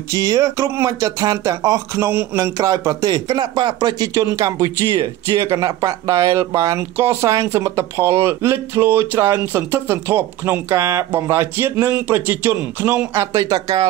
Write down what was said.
ជាគ្រប់មជ្ឈដ្ឋានទាំងអស់ក្នុងនិងក្រៅប្រទេស។ គណៈបកប្រជាជនកម្ពុជា ជាគណៈបកដែលបានកសាងសមិទ្ធផលលេចធ្លោច្រើនសន្ធឹកសន្ធាប់ក្នុងការបម្រើជាតិនិងប្រជាជនក្នុងអតីតកាល។